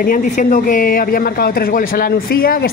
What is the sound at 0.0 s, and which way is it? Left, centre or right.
A man's voice, left.